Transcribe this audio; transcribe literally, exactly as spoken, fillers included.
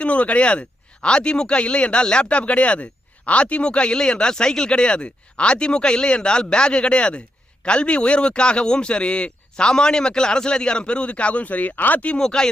கிடையாது. அதிமுக இல்லை என்றால் லேப்டாப் கிடையாது. அதிமுக இல்லை என்றால் சைக்கிள் கிடையாது. அதிமுக இல்லை என்றால் பேகு கிடையாது. கல்வி உயர்வுக்காகவும் சரி, சாமானிய மக்கள் அரசியல் அதிகாரம் பெறுவதற்காகவும் சரி, அதிமுக.